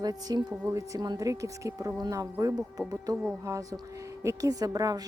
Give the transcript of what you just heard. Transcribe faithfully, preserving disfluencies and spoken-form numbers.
двадцять сім по вулиці Мандриківській пролунав вибух побутового газу, який забрав.